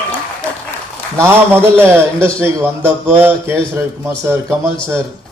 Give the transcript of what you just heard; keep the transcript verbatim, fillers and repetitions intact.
நான் முதல்ல இண்டஸ்ட்ரிக்கு வந்தப்போ K S Ravikumar sir, Kamal sir.